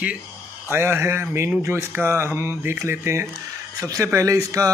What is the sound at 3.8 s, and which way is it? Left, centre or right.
Speech, right.